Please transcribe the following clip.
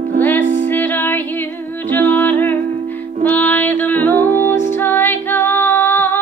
Blessed are you, daughter, by the Most High God.